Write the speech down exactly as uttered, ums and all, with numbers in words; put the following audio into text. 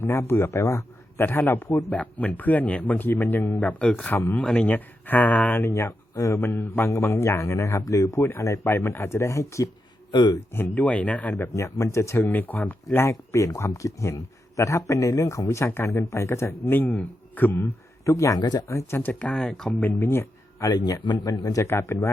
น่าเบื่อไปว่า แต่ถ้าเราพูดแบบเหมือนเพื่อนเนี่ยบางทีมันยังแบบเออขำอะไรเงี้ยฮาอะไรเงี้ยเออมันบางบางอย่างนะครับ หรือพูดอะไรไปมันอาจจะได้ให้คิด เออ เห็นด้วยนะอันแบบเนี้ยมันจะเชิงในความแลกเปลี่ยนความคิดเห็น แต่ถ้าเป็นในเรื่องของวิชาการเกินไปก็จะนิ่งขรึมทุกอย่างก็จะเอ้ยฉันจะกล้าคอมเมนต์ไหมเนี่ยอะไรเงี้ยมันมันมันจะกลายเป็นว่า